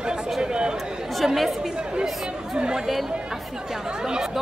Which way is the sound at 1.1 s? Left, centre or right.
Centre.